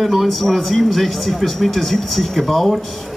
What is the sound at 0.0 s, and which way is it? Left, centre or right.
A man's voice, centre.